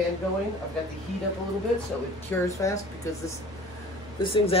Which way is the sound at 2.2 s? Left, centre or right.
Centre.